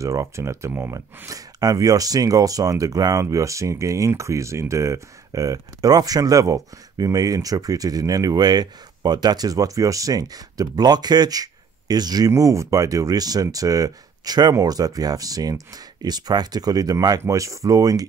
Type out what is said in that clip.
Erupting at the moment. And we are seeing also on the ground, we are seeing an increase in the eruption level. We may interpret it in any way, but that is what we are seeing. The blockage is removed by the recent tremors that we have seen. Is practically the magma is flowing.